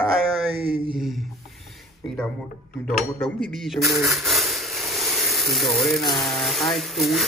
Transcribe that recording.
Ai, mình đổ một đống BB trong đây. Mình đổ lên là hai túi.